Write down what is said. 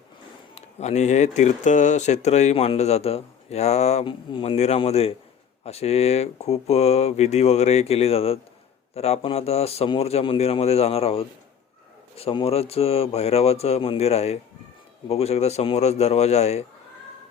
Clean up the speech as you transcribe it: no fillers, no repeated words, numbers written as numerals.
आणि हे तीर्थक्षेत्रही मानलं जातं. ह्या मंदिरामध्ये असे खूप विधी वगैरे केले जातात. तर आपण आता समोरच्या मंदिरामध्ये जाणार आहोत. समोरच भैरवाचं मंदिर आहे. बघू शकता, समोरच दरवाजा आहे.